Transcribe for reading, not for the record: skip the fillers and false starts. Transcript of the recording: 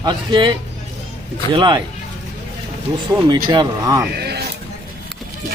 আজকে জেলায় 200 metre run.